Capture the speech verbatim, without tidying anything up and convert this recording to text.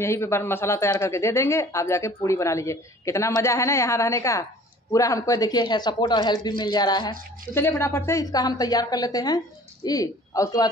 यहीं पे मसाला तैयार करके दे देंगे, आप जाके पूड़ी बना लीजिए। कितना मज़ा है ना यहाँ रहने का, पूरा हमको देखिए है सपोर्ट और हेल्प भी मिल जा रहा है। तो चलिए फटाफट से इसका हम तैयार कर लेते हैं ई, और उसके बाद।